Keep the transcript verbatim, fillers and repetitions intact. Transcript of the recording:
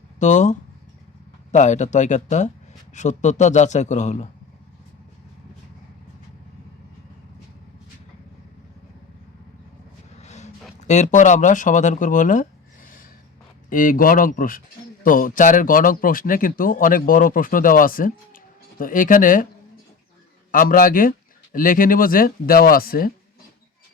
তো তা এটা তয়কাত্তা সত্যতা যাচাই করা হলো। এরপর আমরা সমাধান করব হলো এই গ নং প্রশ্ন। তো চারের গ নং প্রশ্নে কিন্তু অনেক বড় প্রশ্ন দেওয়া আছে। তো এখানে আমরা আগে লিখে নিব যে দেওয়া আছে।